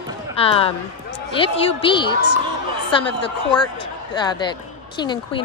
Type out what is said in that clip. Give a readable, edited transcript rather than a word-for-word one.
If you beat some of the court, the king and queen